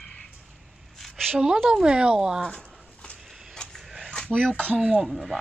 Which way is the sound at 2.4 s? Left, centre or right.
Left.